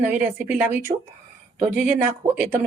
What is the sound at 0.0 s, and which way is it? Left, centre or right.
Speech, centre.